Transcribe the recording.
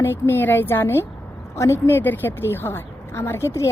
অনেক মেয়েরাই জানে, অনেক মেয়েদের ক্ষেত্রেই হয়, আমার ক্ষেত্রে।